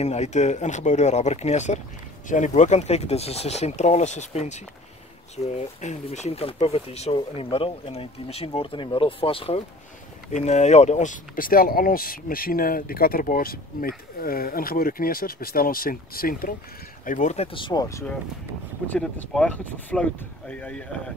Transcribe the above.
En hy het 'n ingeboude rubberkneuser. As jy aan die bokant kyk, dit is 'n sentrale suspensie. So die masjien kan pivot hierso in die middel en die masjien word in die middel vasgehou. En ja, ons bestel al ons masjiene, die cutterbars met ingeboude kneusers, bestel ons sentral. Hy word net te swaar. So ek moet sê dit is baie goed vir float. Hy